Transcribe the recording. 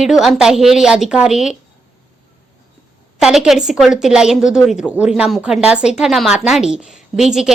ಬಿಡು ಅಂತ ಹೇಳಿ ಅಧಿಕಾರಿ ತಲೆಕೆಡಿಸಿಕೊಳ್ಳುತ್ತಿಲ್ಲ ಎಂದು ದೂರಿದರು. ಊರಿನ ಮುಖಂಡ ಸೈತಣ್ಣ ಮಾತನಾಡಿ, ಬಿಜಿಕೆ.